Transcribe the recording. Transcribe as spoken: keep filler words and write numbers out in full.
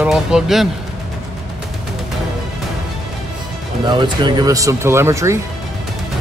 It all plugged in. Now it's gonna give us some telemetry.